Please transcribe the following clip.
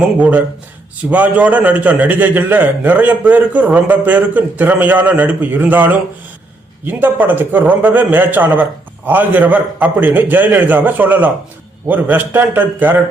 கூட. சிவாஜியோட நடித்த நடிகைகளில் நிறைய பேருக்கு ரொம்ப பேருக்கு திறமையான நடிப்பு இருந்தாலும் இந்த படத்துக்கு ரொம்பவே மேட்சானவர் ஆகிறவர் அப்படின்னு ஜெயலலிதாவை சொல்லலாம். ஒரு வெஸ்டர்ன் டைப்.